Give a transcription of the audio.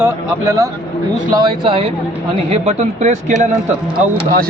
आपल्याला ऊस लावायचा आहे आणि हे बटन प्रेस केल्यानंतर हा ऊस अशा.